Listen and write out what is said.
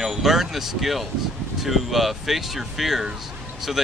Learn the skills to face your fears so that